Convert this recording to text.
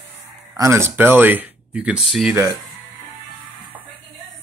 On his belly, you can see that.